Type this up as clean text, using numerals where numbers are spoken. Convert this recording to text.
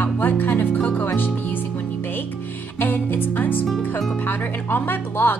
What kind of cocoa I should be using when you bake, and it's unsweetened cocoa powder. And on my blog,